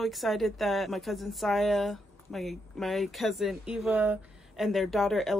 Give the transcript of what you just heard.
Excited that my cousin Saya, my cousin Eva, and their daughter